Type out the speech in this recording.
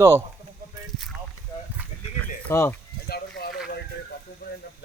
ആ.